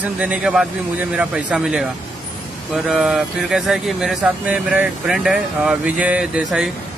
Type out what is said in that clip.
देने के बाद भी मुझे मेरा पैसा मिलेगा। पर फिर कैसा है कि मेरे साथ में मेरा एक फ्रेंड है विजय देसाई।